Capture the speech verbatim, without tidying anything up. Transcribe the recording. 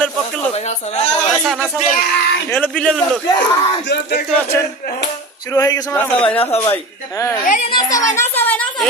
পক্ষের লোক। NASA NASA বল। এ হলো বিল্লালের লোক, দেখতে পাচ্ছেন শুরু হয়ে গেছে মারামারি। ভাই, না ভাই। হ্যাঁ। এই যে নাসা ভাই, নাসা ভাই, নাসা।